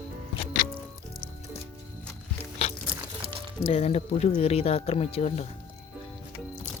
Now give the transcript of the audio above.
ഏതാണ്ട് പുഴു കയറി ഇത് ആക്രമിച്ചു കണ്ടോ.